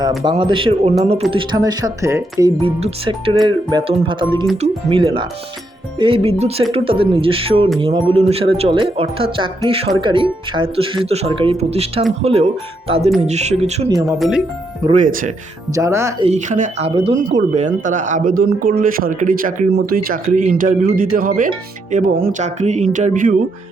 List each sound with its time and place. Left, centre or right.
0.2 s speech: centre
14.2 s speech: centre
14.9 s speech: right
15.7 s speech: centre
16.2 s speech: right